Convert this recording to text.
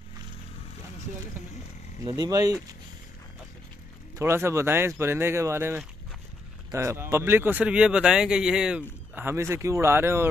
नदीम भाई, थोड़ा सा बताएं इस परिंदे के बारे में, पब्लिक को सिर्फ ये बताएं कि ये हम इसे क्यों उड़ा रहे हैं। और।